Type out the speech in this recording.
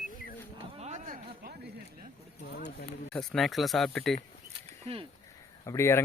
ஸ்நாக்ஸ்லாம் சாப்பிட்டுட்டு அப்படியே இறங்க.